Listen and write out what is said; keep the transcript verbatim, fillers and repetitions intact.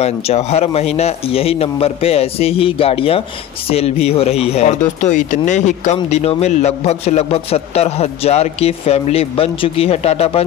पंच। और हर महीना यही नंबर पे ऐसे ही गाड़ियां सेल भी हो रही है। और दोस्तों इतने ही कम दिनों में लगभग से लगभग सत्तर हजार की फैमिली बन चुकी है टाटा पंच।